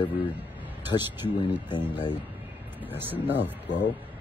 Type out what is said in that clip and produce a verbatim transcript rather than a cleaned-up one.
Ever touched you or anything. Like, that's enough, bro.